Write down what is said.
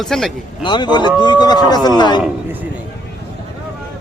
বলছেন নাকি? না, আমি বললি দুই কম 100 বেচেন নাই। বেশি নেই।